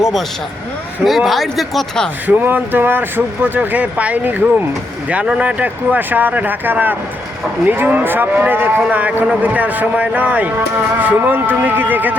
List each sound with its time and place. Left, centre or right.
1.0 s speech: centre
2.2 s speech: right